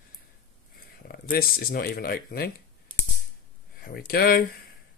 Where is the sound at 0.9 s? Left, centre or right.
Left.